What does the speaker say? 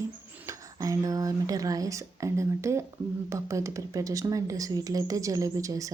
And ఏమంటే rice and ఏమంటే పప్పు అయితే ప్రిపేర్ చేసినాం. అండ్ స్వీట్లు అయితే జలేబీ చేసాం.